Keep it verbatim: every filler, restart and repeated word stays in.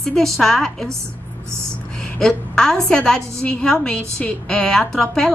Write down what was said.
Se deixar, eu, eu, a ansiedade de realmente é, atropelar.